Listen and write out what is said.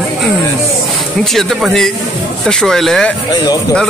Thian te pahnih te hruai leh.